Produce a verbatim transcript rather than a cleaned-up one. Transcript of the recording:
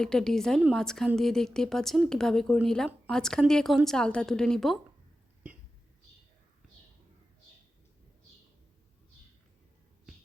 একটা ডিজাইন মাঝখান দিয়ে দেখতে পাচ্ছেন কিভাবে করে নিলাম। মাঝখান দিয়ে এখন চালতা তুলে নিব।